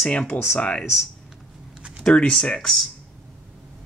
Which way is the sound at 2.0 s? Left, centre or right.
Left.